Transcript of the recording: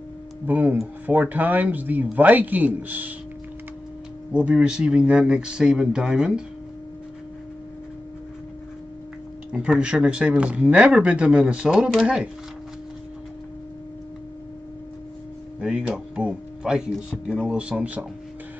Boom. 4 times. The Vikings will be receiving that Nick Saban diamond. I'm pretty sure Nick Saban's never been to Minnesota, but hey. There you go. Boom. Vikings getting a little something, something.